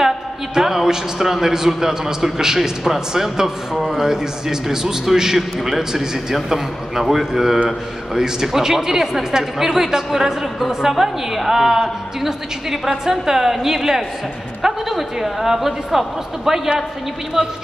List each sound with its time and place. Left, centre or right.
0.6 s a man's voice: centre
17.4 s a woman's voice: right